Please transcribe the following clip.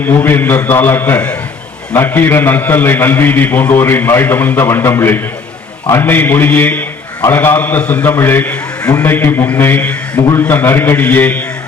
மூவேந்தர் தாலாட்ட நக்கீரன் நல்தல்லை நல்வீதி போன்றோரின் வாய்தமிழ்ந்த வண்டமிழே, அன்னை மொழியே, அழகார்ந்த செந்தமிழே, முன்னைக்கு முன்னே முகிழ்த்த நறுங்கடியே.